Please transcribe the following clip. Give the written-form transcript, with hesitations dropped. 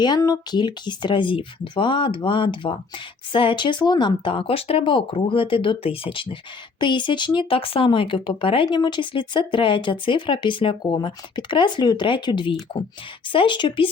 Кількість разів 2, 2, 2. Це число нам також треба округлити до тисячних. Тисячні, так само, як і в попередньому числі, це третя цифра після коми. Підкреслюю третю двійку. Все, що після